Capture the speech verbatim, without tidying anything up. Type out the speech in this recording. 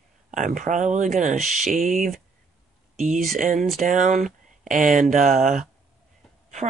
I'm probably gonna shave these ends down and, uh,